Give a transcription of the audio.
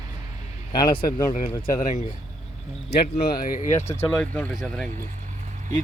ಕಾಣಿಸ್ತೈತೆ ನೋಡ್ರಿ ಇದು ಚದರಂಗಿ. ಜಟ್ ಎಷ್ಟು ಚಲೋ ಐತೆ ನೋಡ್ರಿ ಚದರಂಗಿ. ಈ.